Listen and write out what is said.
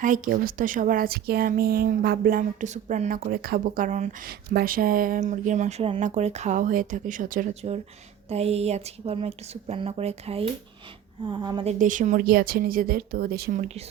High, কী অবস্থা সবার? আজকে আমি ভাবলাম একটু স্যুপ রান্না করে খাবো, কারণ বাসায় মুরগির মাংস রান্না করে খাওয়া হয়ে থাকে সচরাচর। তাই আজকে ভাবলাম একটু স্যুপ রান্না করে খাই। আমাদের দেশি মুরগি আছে নিজেদের, তো দেশি মুরগির।